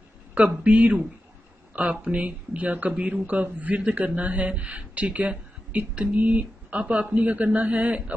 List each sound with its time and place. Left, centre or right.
0.3 s a man's voice: right